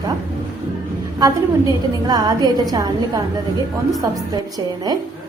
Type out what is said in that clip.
അതിനു മുന്നേയായിട്ട് നിങ്ങൾ ആദ്യമായിട്ട് ചാനൽ കാണുന്നതെങ്കിൽ ഒന്ന് സബ്സ്ക്രൈബ് ചെയ്യണേ.